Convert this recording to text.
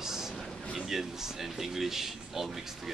Indians and English all mixed together.